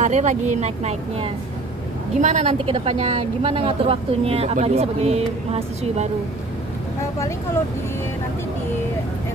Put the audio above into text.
Karir lagi naik-naiknya. Gimana nanti ke depannya? Gimana ngatur waktunya? Apalagi sebagai mahasiswi baru. Paling kalau nanti di